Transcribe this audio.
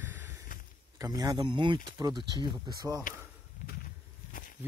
Caminhada muito produtiva, pessoal.